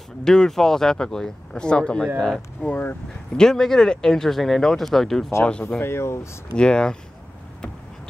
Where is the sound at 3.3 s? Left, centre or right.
Centre.